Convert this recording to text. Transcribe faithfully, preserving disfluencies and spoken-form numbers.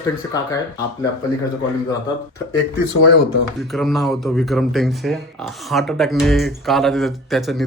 टेंगसे काका आहेत, आपल्या पलीकडच्या कॉलनीत राहतात. एकतीस वय होतं, विक्रम नाव होतं, विक्रम टेंगसे. हार्ट अटॅकने काल रात्री त्याचं.